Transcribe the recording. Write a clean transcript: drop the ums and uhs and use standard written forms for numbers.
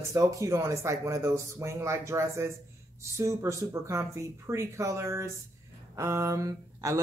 So cute on. It's like one of those swing-like dresses. Super, super comfy, pretty colors. I love